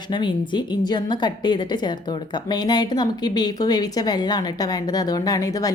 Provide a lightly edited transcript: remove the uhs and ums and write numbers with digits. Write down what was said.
ഇഞ്ചി ഒന്ന് കട്ട് ചെയ്തിട്ട് ചേർത്ത് കൊടുക്കാം. മെയിനായിട്ട് നമുക്ക് ഈ ബീഫ് വേവിച്ച വെള്ളമാണ് കേട്ടോ വേണ്ടത്. അതുകൊണ്ടാണ് ഇത്.